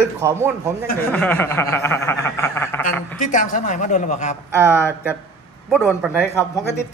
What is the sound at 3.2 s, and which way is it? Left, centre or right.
A man's voice, left.